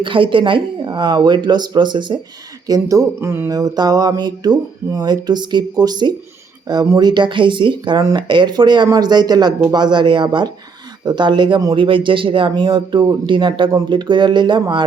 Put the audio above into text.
খাইতে নাই weight loss প্রসেসে, কিন্তু তাও আমি একটু একটু স্কিপ করছি, মুড়িটা খাইছি, কারণ এরপরে আমার যাইতে লাগবো বাজারে আবার। তো তার লেগা মুড়ি বাইজা সেরে আমিও একটু ডিনারটা কমপ্লিট করে নিলাম। আর।